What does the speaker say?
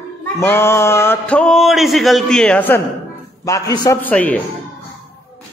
थोड़ी सी गलती है हसन, बाकी सब सही है।